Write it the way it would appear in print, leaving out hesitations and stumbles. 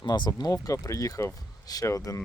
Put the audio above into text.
У нас обновка, приїхав ще один.